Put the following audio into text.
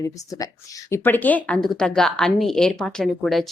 వినిపిస్తున్నాయి. ఇప్పటికే అందుకు తగ్గ అన్ని ఏర్పాట్లను కూడా.